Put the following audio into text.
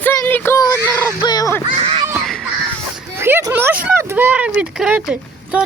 Це ніколи не робили. Вхід можна двері відкрити? То.